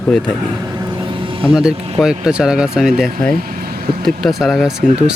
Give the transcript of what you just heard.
করে থাকি। আপনাদের কয়েকটা চারা গাছ আমি দেখাই। প্রত্যেকটা চারা গাছ কিন্তু